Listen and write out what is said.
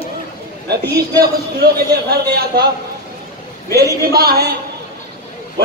मैं बीच में कुछ दिनों के लिए घर गया था। मेरी भी माँ है।